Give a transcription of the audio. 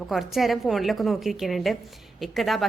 അപ്പോൾ കുറച്ച് നേരം ഫോണിലൊക്കെ നോക്കിയിരിക്കുന്നുണ്ട്. ഇക്കതാ.